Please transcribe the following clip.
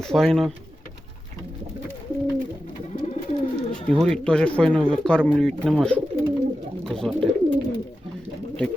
Файно. Снігурі теж файно викармлюють, нема що казати. Так.